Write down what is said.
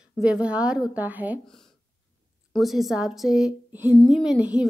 व्यवहार होता है उस हिसाब से हिंदी में नहीं।